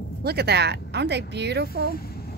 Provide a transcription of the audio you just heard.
Look at that. Aren't they beautiful?